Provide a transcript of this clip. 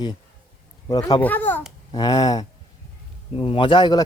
ওগুলো খাবো। হ্যাঁ মজা এগুলো।